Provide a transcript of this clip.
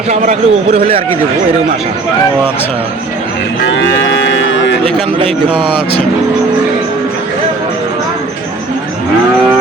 আমরা একটু উপরে হলে আর কি দেবো, এরকম আশা। ও আচ্ছা, এখান ও আচ্ছা।